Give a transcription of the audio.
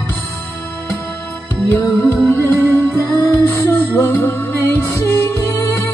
有人告诉我，爱情。